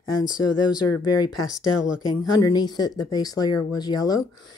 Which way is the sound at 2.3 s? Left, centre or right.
Centre.